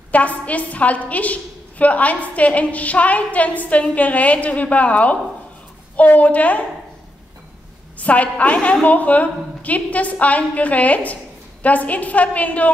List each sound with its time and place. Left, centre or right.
0.1 s a woman's voice: left
8.0 s a woman's voice: left